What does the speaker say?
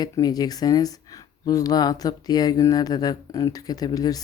Tüketmeyecekseniz buzluğa atıp diğer günlerde de tüketebilirsiniz.